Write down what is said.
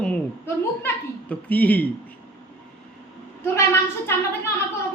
মুখ। তোর মুখ নাকি? তো কি? তোর গায়ে মানুষের চামড়া দেখলে আমার।